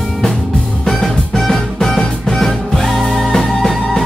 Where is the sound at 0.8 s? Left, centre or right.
Centre.